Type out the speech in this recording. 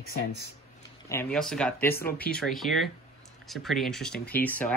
Makes sense. And we also got this little piece right here. It's a pretty interesting piece. So